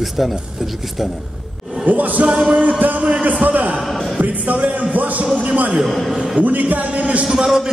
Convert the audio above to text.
Кыргызстана, Таджикистана. Уважаемые дамы и господа, представляем вашему вниманию уникальный международный